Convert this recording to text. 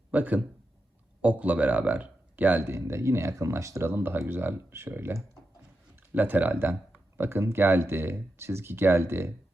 Bakın okla beraber geldiğinde yine yakınlaştıralım daha güzel şöyle. Lateralden. Bakın geldi, çizgi geldi.